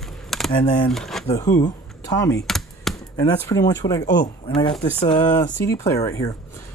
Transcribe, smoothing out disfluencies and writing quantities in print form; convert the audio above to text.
And then The Who, Tommy. And that's pretty much what I... Oh, and I got this CD player right here.